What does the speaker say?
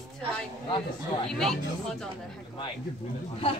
Like 리메이크 버전을 할 거예요.